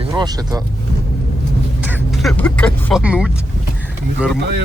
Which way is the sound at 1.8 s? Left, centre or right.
Centre.